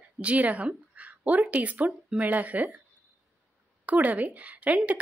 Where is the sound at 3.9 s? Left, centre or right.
Right.